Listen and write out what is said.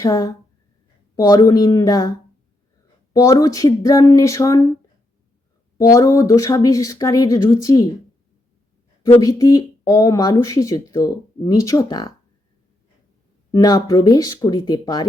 পরনিন্দা, পরছিদ্রান্বেষণ, পরদোষাবিষ্কারের রুচি প্রভৃতি অমানুষোচিত নীচতা না প্রবেশ করিতে পারে।